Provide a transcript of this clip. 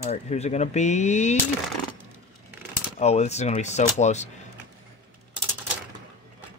Alright, who's it gonna be? Oh, this is gonna be so close.